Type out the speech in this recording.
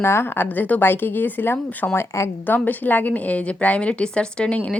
না। আর যেহেতু বাইকে গিয়েছিলাম সময় একদম বেশি লাগেনি। এই যে primary teachers training.